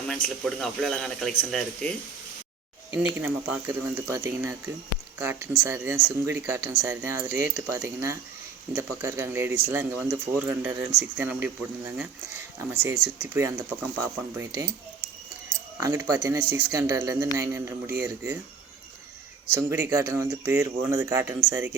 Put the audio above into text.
கமெண்ட்ஸில் போடுங்க. அவ்வளோ அழகான கலெக்ஷனாக இருக்குது. இன்றைக்கி நம்ம பார்க்குறது வந்து பார்த்தீங்கன்னாக்கு காட்டன் சாரி தான், சுங்குடி காட்டன் சாரி தான். அது ரேட்டு பார்த்தீங்கன்னா இந்த பக்கம் இருக்காங்க லேடிஸ்லாம். இங்கே வந்து 400 and 600 அப்படி போட்டிருந்தாங்க. நம்ம சரி சுற்றி போய் அந்த பக்கம் பார்ப்போன்னு போயிட்டு அங்கிட்டு பார்த்தீங்கன்னா 600லேருந்து 900 முடிய இருக்குது. சுங்குடி காட்டன் வந்து பேர் போனது காட்டன் சாரிக்கு.